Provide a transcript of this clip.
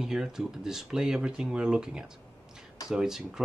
Here to display everything we're looking at. So it's incredible.